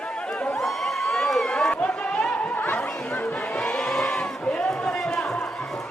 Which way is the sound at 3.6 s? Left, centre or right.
Centre.